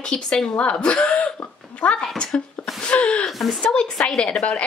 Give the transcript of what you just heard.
Keep saying love. Love it. I'm so excited about